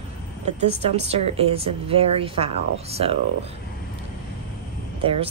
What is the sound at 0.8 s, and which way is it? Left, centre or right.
A woman's voice, centre.